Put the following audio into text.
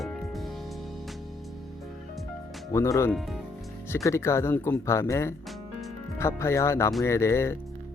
오늘은 시크릿 가든 꿈팜의 파파야 나무에 대해